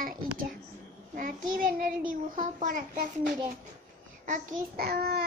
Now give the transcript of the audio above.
Y ya. Aquí viene el dibujo por atrás, miren. Aquí está.